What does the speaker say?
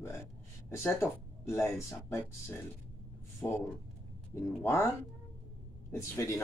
A set of lens Apexel 4-in-1. It's very